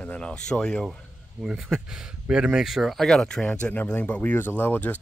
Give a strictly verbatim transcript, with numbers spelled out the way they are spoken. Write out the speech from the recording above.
And then I'll show you. We, we had to make sure, I got a transit and everything, but we use a level just.